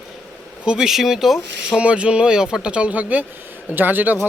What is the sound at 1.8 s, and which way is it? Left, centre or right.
Speech, right.